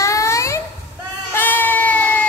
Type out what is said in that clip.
9, 10.